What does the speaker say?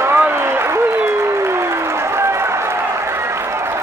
Gol. Uy.